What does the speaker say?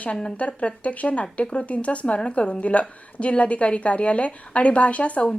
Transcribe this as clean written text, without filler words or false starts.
वर्षांनंतर प्रत्यक्ष नाट्यकृतींचं स्मरण करून दिलं. जिल्हाधिकारी कार्यालय आणि भाषा.